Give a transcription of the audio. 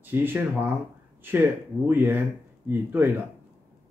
齐宣王却无言以对了。